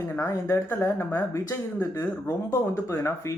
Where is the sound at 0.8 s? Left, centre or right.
Left.